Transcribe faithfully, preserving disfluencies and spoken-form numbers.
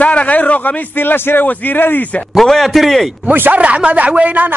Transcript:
Wasaare Khayroo khamiistii la shiray wasiiradiisa. Gobaya tiriyey. Musharax madaxweynaan.